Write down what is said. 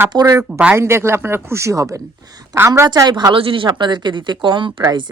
কাপড়ের বাইন দেখলে আপনারা খুশি হবেন। তা আমরা চাই ভালো জিনিস আপনাদেরকে দিতে কম প্রাইসে।